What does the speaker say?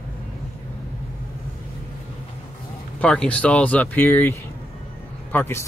Parking stalls up here. Parking